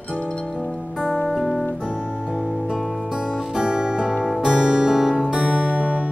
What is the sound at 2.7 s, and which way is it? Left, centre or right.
Music, centre.